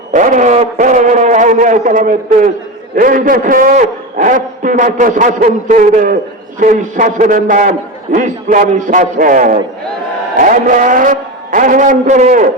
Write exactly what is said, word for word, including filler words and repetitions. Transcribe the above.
অনেক বড় বড় আউলিয়া কালামের দেশ। এই দেশে একটি মাত্র শাসন চলবে, সেই শাসনের নাম ইসলামী শাসন। আমরা আহ্বান করব।